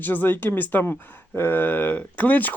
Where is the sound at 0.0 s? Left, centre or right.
Left.